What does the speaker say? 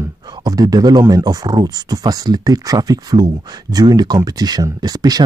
Of the development of roads to facilitate traffic flow during the competition, especially.